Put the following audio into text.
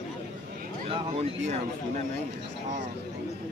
Phone किए हम सुने नहीं है। हाँ।